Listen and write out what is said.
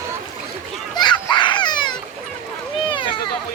Chcesz do domu?